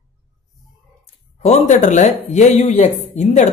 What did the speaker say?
Home தியேட்டர்ல AUX இந்த.